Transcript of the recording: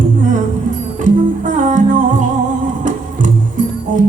น้ำตานอง อก